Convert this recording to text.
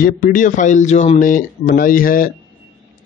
ये PDF file जो हमने बनाई है।